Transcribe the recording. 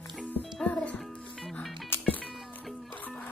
Ah, pedas.